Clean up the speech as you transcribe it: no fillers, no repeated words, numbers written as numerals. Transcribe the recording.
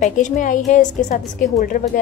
Package में आई है। इसके साथ इसके होल्डर वगैरह।